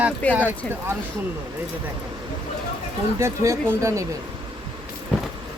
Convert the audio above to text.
পেয়ে যাচ্ছেন। আরো সুন্দর, এই যে দেখেন কোনটা থুয়ে কোনটা নেবেন।